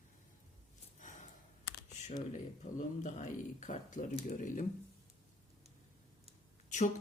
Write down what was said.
Şöyle yapalım, daha iyi kartları görelim. Çok